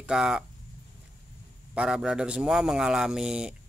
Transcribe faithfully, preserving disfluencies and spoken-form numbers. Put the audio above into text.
Jika para brother semua mengalami.